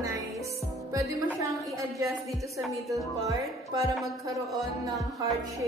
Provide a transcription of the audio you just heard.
Nice. Pwede mo siyang i-adjust dito sa middle part para magkaroon ng heart shape.